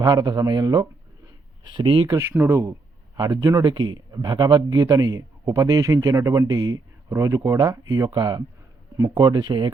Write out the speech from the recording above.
భారత సమయంలో శ్రీకృష్ణుడు అర్జునుడికి భగవద్గీతని ఉపదేశించినటువంటి రోజు కూడా ఈ యొక్క ముక్కోటి.